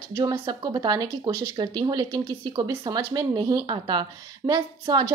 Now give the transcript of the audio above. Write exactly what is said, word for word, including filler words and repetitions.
जो मैं सबको बताने की कोशिश करती हूँ, लेकिन किसी को भी समझ में नहीं आता। मैं।